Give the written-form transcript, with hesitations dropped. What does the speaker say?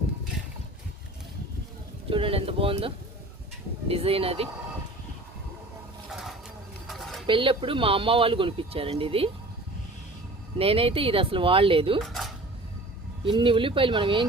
చూడండి ఎంత బాగుందో డిజైన్ అది. పెళ్ళప్పుడు మా అమ్మ వాళ్ళు కొనిపించారండి ఇది. నేనైతే ఇది అసలు వాడలేదు. ఇన్ని ఉల్లిపాయలు మనం ఏం